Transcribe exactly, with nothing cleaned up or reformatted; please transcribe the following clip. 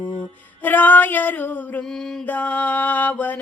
ರಾಯರು ವೃಂದಾವನ.